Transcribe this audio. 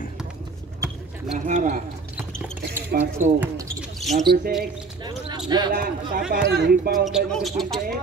Lahara. Pass to number 6. Wala. Tapal. Rebound by number 28.